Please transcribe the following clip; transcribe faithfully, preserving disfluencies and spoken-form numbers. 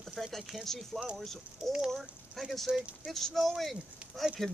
The fact I can't see flowers, or I can say, it's snowing. I can.